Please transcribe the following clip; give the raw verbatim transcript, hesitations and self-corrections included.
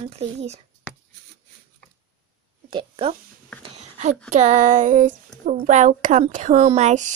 Please. There you go. Hi guys, welcome to my